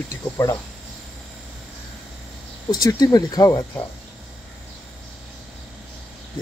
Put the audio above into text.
चिट्ठी को पढ़ा। उस चिट्ठी में लिखा हुआ था।